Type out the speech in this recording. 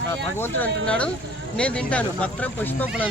భగవంతుడు అంటున్నాడు, నేను తింటాను పత్రం పుష్పం ఫలం.